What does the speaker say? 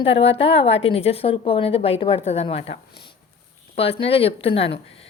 తర్వాత వాటి నిజస్వరూపం అనేది బయటపడుతుంది అనమాట. పర్సనల్గా చెప్తున్నాను.